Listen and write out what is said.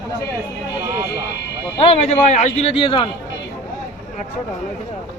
হ্যাঁ ভাই, আজ দিলে দিয়ে যান। 800 টাকা।